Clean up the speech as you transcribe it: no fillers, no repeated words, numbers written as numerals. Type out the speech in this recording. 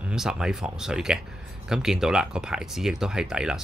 50米防水嘅。咁見到啦，個牌子亦都係底啦。